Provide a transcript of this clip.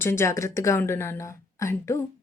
కొంచెం జాగ్రత్తగా ఉండు నాన్న అంటూ.